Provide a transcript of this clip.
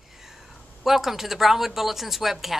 Welcome to the Brownwood Bulletin's webcast.